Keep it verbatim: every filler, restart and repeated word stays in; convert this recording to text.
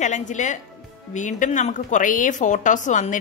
ചലഞ്ചിൽ വീണ്ടും നമുക്ക് കുറേ ഫോട്ടോസ് വന്നിട്ടുണ്ട്.